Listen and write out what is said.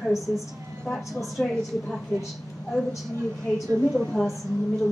Processed, back to Australia to be packaged, over to the UK to a middle person, the middle.